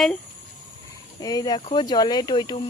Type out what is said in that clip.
এই দেখো জলে টইটুম।